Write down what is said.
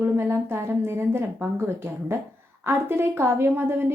ുമെല്ലാം താരം നിരന്തരം പങ്കുവയ്ക്കാറുണ്ട്. അടുത്തിടെ കാവ്യമാധവന്റെ